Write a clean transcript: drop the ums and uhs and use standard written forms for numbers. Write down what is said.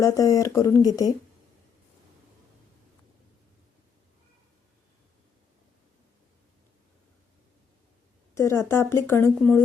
तयार करून घेते. तर आता आपली कणिक मळून.